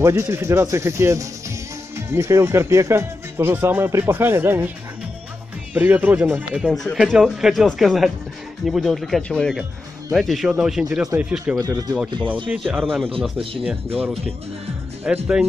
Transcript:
Водитель Федерации хоккея Михаил Карпека. То же самое припахали, да, Миш? Привет, Родина. Это он хотел сказать. Не будем отвлекать человека. Знаете, еще одна очень интересная фишка в этой раздевалке была. Вот видите, орнамент у нас на стене белорусский. Это